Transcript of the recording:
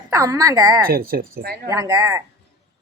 அம்மாங்க. சரி சரி சரி. ஏங்க.